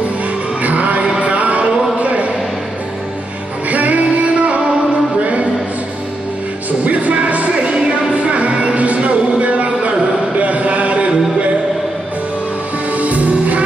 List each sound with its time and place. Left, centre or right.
0.6 s music: right
1.2 s a sound: right
3.7 s music: right
5.2 s a sound: right
6.8 s music: right
12.9 s music: right